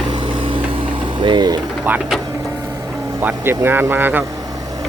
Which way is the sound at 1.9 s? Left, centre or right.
Right.